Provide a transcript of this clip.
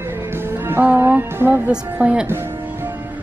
Oh, love this plant.